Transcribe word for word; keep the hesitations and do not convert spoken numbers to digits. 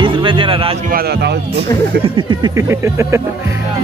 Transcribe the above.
बीस रुपए दे रहा राज के बाद बताओ इसको।